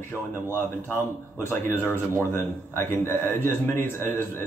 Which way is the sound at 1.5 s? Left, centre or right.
Left.